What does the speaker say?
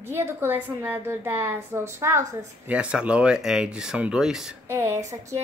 Guia do Colecionador das LOLs Falsas. E essa LOL é a edição 2? É, essa aqui.